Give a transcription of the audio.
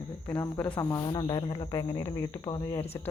പിന്നെ നമുക്കൊരു സമാധാനം ഉണ്ടായിരുന്നില്ല. അപ്പോൾ എങ്ങനെയും വീട്ടിൽ പോകാമെന്ന് വിചാരിച്ചിട്ട്.